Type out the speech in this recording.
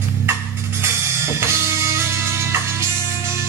(no speech)